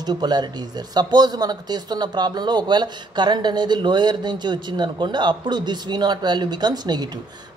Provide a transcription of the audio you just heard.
Polarity is there. Suppose మనకు తీస్తున్న ప్రాబ్లంలో ఒకవేళ కరెంట్ అనేది లోయర్ నుంచి వచ్చింది అనుకోండి, అప్పుడు this V naught value becomes negative.